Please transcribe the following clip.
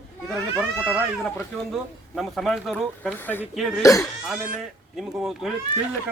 ಇದರಲ್ಲಿ ಬರೆದು ಕೊಟ್ಟಾರ. ಇದನ್ನ ಪ್ರತಿಯೊಂದು ನಮ್ಮ ಸಮಾಜದವರು ಕರೆಕ್ಟಾಗಿ ಕೇಳ್ರಿ. ಆಮೇಲೆ ನಿಮ್ಗೆ ತಿಳಿಲಿಕ್ಕೆ.